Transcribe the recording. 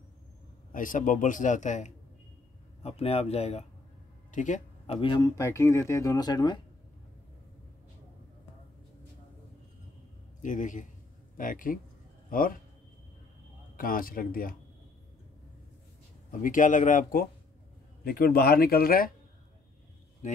ऐसा बबल्स जाता है, अपने आप जाएगा। ठीक है, अभी हम पैकिंग देते हैं दोनों साइड में। ये देखिए पैकिंग और कांच रख दिया। अभी क्या लग रहा है आपको, लिक्विड बाहर निकल रहा है? नहीं।